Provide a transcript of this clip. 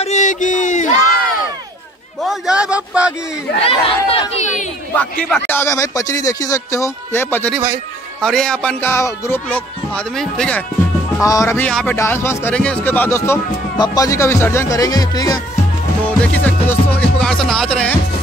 की बोल जय बप्पा की। बाकी बाकी आ गए भाई पचरी, देख ही सकते हो ये पचरी भाई, और ये अपन का ग्रुप लोग आदमी, ठीक है। और अभी यहाँ पे डांस वांस करेंगे, उसके बाद दोस्तों बप्पा जी का विसर्जन करेंगे, ठीक है। तो देख ही सकते हो दोस्तों इस प्रकार से नाच रहे हैं।